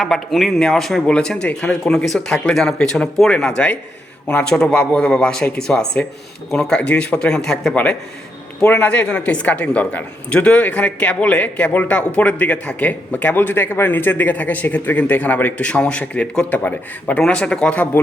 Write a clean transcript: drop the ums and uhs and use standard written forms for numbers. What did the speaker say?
But উনি নেওয়ার সময় বলেছেন যে এখানে কোনো কিছু থাকলে যেন পেছনে পড়ে না যায়, ওনার ছোটো বাবু হয়তো বা বাসায় কিছু আছে, কোনো জিনিসপত্র এখানে থাকতে পারে, পড়ে না যায়, এই জন্য একটা স্কার্টিং দরকার। যদিও এখানে কেবলটা উপরের দিকে থাকে বা কেবল যদি একেবারে নিচের দিকে থাকে সেক্ষেত্রে কিন্তু এখানে আবার একটু সমস্যা ক্রিয়েট করতে পারে। বাট ওনার সাথে কথা বলে।